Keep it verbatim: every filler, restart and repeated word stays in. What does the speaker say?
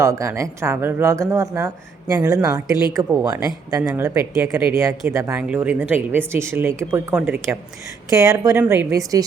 വ്ളോഗാണ്. Travel vlog എന്ന് പറഞ്ഞാൽ ഞങ്ങൾ നാട്ടിലേക്ക് പോവാണ്. ഇതാ ഞങ്ങൾ പെട്ടിയൊക്കെ റെഡിയാക്കി ഇതാ ബാംഗ്ലൂരിൽ നിന്ന് റെയിൽവേ സ്റ്റേഷനിലേക്ക് പോയിക്കൊണ്ടിരിക്കാം. K R Puram railway station.